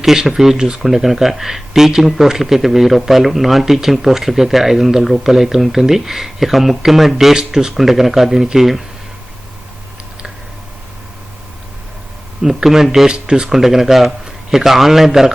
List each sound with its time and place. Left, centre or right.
0.0 s speech: centre
12.4 s speech: centre
13.1 s speech: right
13.5 s speech: centre